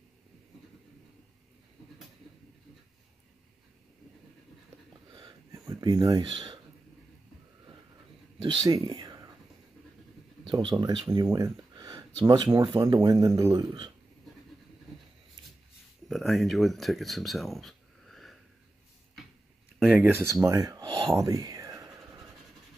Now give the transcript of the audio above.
It would be nice to see. It's also nice when you win. It's much more fun to win than to lose. But I enjoy the tickets themselves. And I guess it's my hobby.